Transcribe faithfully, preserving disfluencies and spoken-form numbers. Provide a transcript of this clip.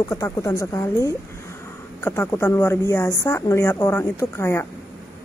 Ketakutan sekali, ketakutan luar biasa ngelihat orang itu kayak.